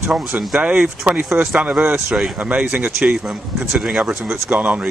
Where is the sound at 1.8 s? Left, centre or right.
Right.